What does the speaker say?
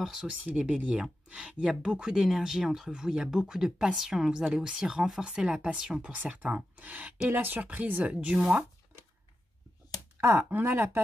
Aussi les béliers. Hein. Il y a beaucoup d'énergie entre vous, il y a beaucoup de passion. Vous allez aussi renforcer la passion pour certains. Et la surprise du mois. Ah, on a la page.